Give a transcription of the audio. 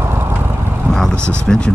Wow, the suspension